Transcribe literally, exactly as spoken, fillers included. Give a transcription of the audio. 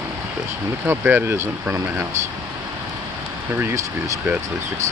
Look at this. And look how bad it is in front of my house. Never used to be this bad till they fixed it.